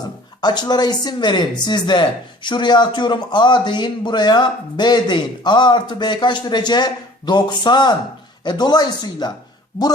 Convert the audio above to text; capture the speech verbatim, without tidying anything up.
Açılara isim verin siz de. Şuraya atıyorum A deyin, buraya B deyin. A artı B kaç derece? doksan. E dolayısıyla